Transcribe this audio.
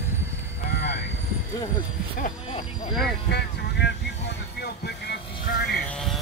All right. Pay attention, we're gonna have people on the field picking up some carnage.